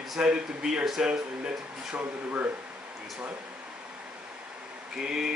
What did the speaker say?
Decided to be yourself and let it be shown to the world. This one. Okay.